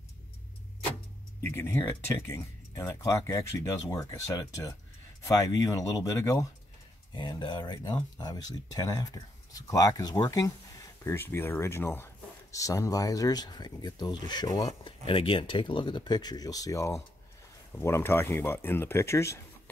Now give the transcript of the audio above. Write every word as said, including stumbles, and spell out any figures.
You can hear it ticking, and that clock actually does work. I set it to five even a little bit ago, and uh, right now, obviously ten after. So the clock is working. Appears to be the original sun visors. If I can get those to show up. And again, take a look at the pictures. You'll see all of what I'm talking about in the pictures.